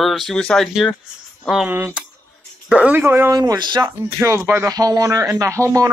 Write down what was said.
Murder-suicide here. The illegal alien was shot and killed by the homeowner, and the homeowner.